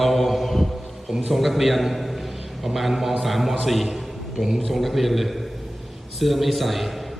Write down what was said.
ผมทรงนักเรียน ประมาณม.3 ม.4 ผมทรงนักเรียนเลย เสื้อไม่ใส่